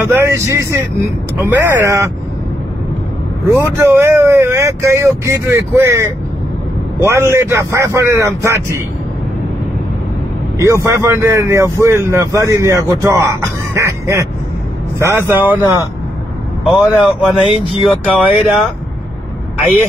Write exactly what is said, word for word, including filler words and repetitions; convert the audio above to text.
Nadhani sisi omera Ruto, wewe weka hiyo kitu ikwe one liter five hundred thirty. Hiyo five hundred ni ya fuel na thirty ni ya kutoa. Sasa ona ona wananchi wa kawaida aye.